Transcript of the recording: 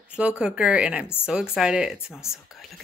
slow cooker, and I'm so excited. It smells so good. Look.